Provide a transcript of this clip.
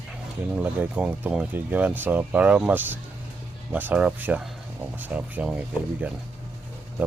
Yun ang lagay ko ito, mga kaibigan. So para mas masarap siya. O, masarap siya, mga kaibigan.